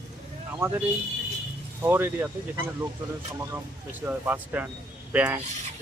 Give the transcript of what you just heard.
আমাদের এই শহর এরিয়াতে যেখানে লোকজনের সমাগম বেশি হয়, bus stand, bank.